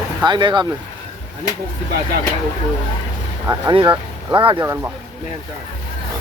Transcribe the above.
ขายไหนครับนี่ อันนี้60 บาทจ้าไก่อบโอ่ง อันนี้ก็ราคาเดียวกันบ่ แม่นจ้า